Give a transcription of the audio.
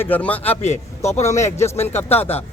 ઘરમાં આપીએ, તો પણ અમે એડજસ્ટમેન્ટ કરતા હતા.